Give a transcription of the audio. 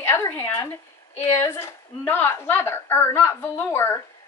The other hand is not leather, or not velour.